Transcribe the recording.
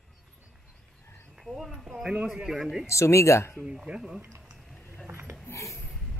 Ano nga si Q&A? Sumiga. Sumiga, oh.